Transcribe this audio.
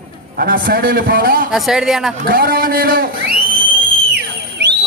అన్న సైడ్ వెళ్ళిపోవాలా? నా సైడ్ అన్న. గౌరవనీయులు.